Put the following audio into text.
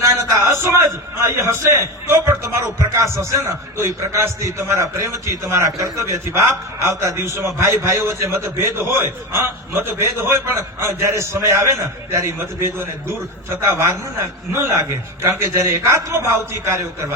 અજ્ઞાનતા, અસમજ એ હશે તો પણ તમારો પ્રકાશ હશે ને, તો એ પ્રકાશથી, તમારા પ્રેમથી, તમારા કર્તવ્યથી બાપ આવતા દિવસોમાં ભાઈ ભાઈઓ વચ્ચે મતભેદ હોય, હા, મતભેદ હોય, પણ જ્યારે સમય આવે ને ત્યારે મતભેદોને દૂર થતા વાર ન લાગે, કારણ કે જ્યારે એકાત્મ ભાવથી કાર્યો કરવા.